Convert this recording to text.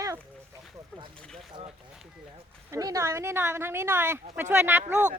มานี่หน่อยมานี่หน่อยมาทางนี้หน่อย มาช่วยนับลูก